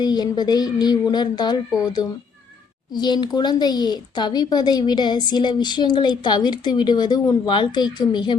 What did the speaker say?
என்பதை நீ உணர்ந்தால் போதும். என் குழந்தையே, தவிப்பதை விட சில விஷயங்களை தவிர்த்து விடுவது உன் வாழ்க்கைக்கு மிக.